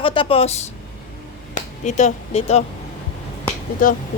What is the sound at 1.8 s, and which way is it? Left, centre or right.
Speech, left.